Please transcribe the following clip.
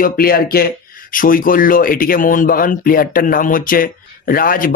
প্লেয়ারকে সই করলো এটিকে মোহনবাগান। প্লেয়ারটার নাম হচ্ছে রাজ।